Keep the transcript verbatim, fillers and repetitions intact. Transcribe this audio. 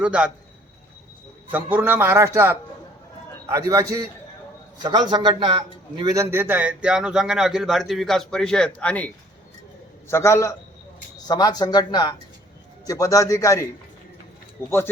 विरोधात संपूर्ण महाराष्ट्रात आदिवासी सकल संघटना निवेदन देत आहे. त्या अनुषंगाने अखिल भारतीय विकास परिषद आणि सकल समाज संघटनाचे पदाधिकारी उपस्थित.